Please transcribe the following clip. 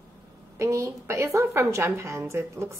thingy, but it's not from GemPens. It looks